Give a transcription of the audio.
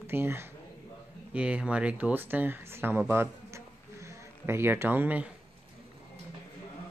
हैं। ये हमारे एक दोस्त हैं इस्लामाबाद बहरिया टाउन में।